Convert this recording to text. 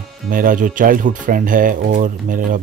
मेरा जो childhood friend है और मेरा।